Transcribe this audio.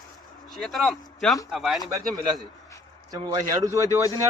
શેતરમ. ચમ? આ વાયની બાર ચમ મેલ્યા છે? ચમ વાય હેડું છું હોય તે.